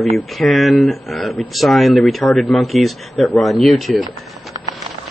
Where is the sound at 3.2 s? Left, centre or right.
Centre.